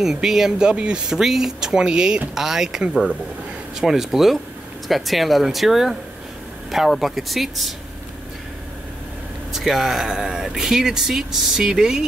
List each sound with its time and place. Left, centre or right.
0.0 s speech: centre
9.5 s speech: centre